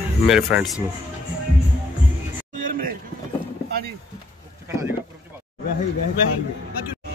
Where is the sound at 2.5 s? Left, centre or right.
Right.